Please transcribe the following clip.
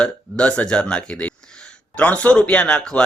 10,000 નાખી દઈશ. 300 રૂપિયા નાખવા.